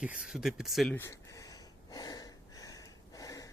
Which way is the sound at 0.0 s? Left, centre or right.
Centre.